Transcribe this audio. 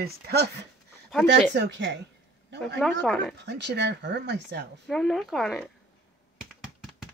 It's tough. But that's Punch it. okay. No, I'm not Like, knock on it. gonna punch it. I hurt myself. No, knock on it.